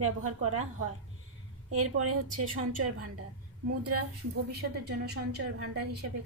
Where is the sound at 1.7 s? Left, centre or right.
Right.